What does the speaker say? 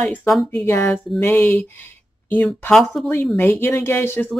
Like some of you guys you possibly may get engaged this